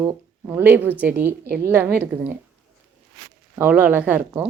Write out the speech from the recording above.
முல்லைப்பூ செடி எல்லாமே இருக்குதுங்க. அவ்வளோ அழகாக இருக்கும்.